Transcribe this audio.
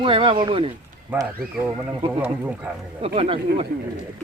มวยมาบ่มื้อนี่ มาคือโกมานั่งสองรองอยู่ข้างนี่แหละ มานั่งมวย